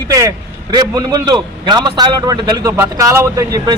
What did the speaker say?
రేపు ముందు ముందు గ్రామ స్థాయిలో ఉన్నటువంటి దళితులు బతకాలా వద్దని చెప్పేసి.